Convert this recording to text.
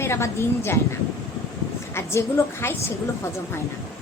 আবার দিন যায় না, আর যেগুলো খাই সেগুলো হজম হয় না।